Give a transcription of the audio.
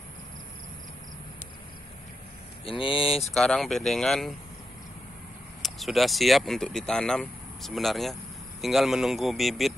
Ini sekarang bedengan sudah siap untuk ditanam sebenarnya. Tinggal menunggu bibit.